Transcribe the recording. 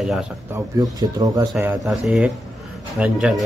जा सकता। उपयुक्त चित्रों का सहायता से एक व्यंजन।